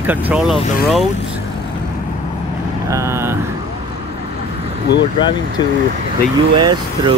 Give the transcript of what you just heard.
Control of the roads. We were driving to the U.S. through.